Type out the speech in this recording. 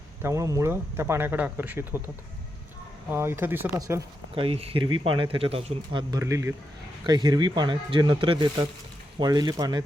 त्यामुळं मुळं त्या पाण्याकडे आकर्षित होतात. इथं दिसत असेल काही हिरवी पानं आहेत, ह्याच्यात अजून आत भरलेली आहेत. काही हिरवी पानं आहेत जे नत्र देतात, वाळलेली पानं आहेत.